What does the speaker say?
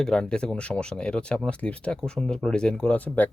Guarantee আছে, কোনো সমস্যা নেই। এটা হচ্ছে আপনার স্লিভসটা খুব সুন্দর করে ডিজাইন করা আছে। ব্যাক।